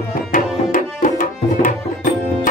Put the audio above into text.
(no speech)